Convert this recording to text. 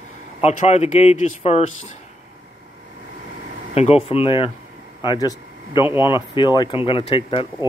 I'll try the gauges first and go from there. I just don't want to feel like I'm going to take that